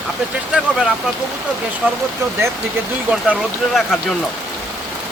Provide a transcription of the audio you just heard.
আপনি চেষ্টা করবেন আপনার কবুতরকে সর্বোচ্চ 1.5 থেকে 2 ঘন্টা রোদ্রে রাখার জন্য।